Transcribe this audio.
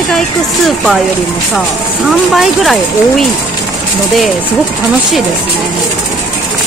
が行くスーパーよりもさ、3倍ぐらい多いので、すごく楽しいですね。